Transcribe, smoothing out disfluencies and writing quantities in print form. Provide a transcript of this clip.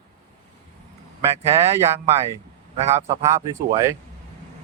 แม็กแท้ยางใหม่นะครับ สภาพสวยๆ